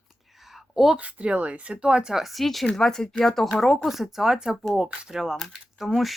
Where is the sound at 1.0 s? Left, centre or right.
Right; by 6.1 s centre.